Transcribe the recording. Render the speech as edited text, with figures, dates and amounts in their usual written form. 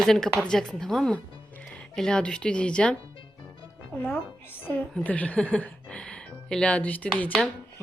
Gözlerini kapatacaksın, tamam mı? Ela düştü diyeceğim. Ne yapıyorsun? Dur. Ela düştü diyeceğim.